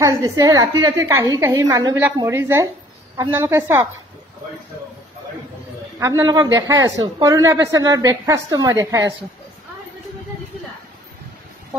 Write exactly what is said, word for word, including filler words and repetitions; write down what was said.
দিছে। ৰাতি ৰাতি কাহি কাহি মানুহবিলাক মৰি যায়। আপোনালোকে চাওক, আপোনালোকক দেখাই আছো, কৰোণা পেচেণ্টৰ ব্ৰেকফাষ্টটো মই দেখাই আছো।